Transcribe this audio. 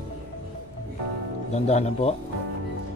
Dandahan lang po.